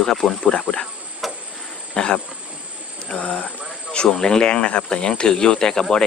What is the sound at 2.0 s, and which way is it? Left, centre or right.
Speech, centre.